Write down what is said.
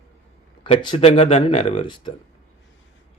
ఖచ్చితంగా దాన్ని నెరవేరుస్తాను.